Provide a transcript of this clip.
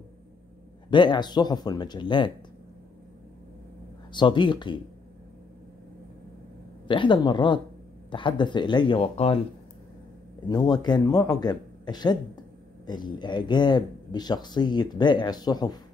بائع الصحف والمجلات، صديقي. في إحدى المرات تحدث إلي وقال إن هو كان معجب أشد الإعجاب بشخصية بائع الصحف.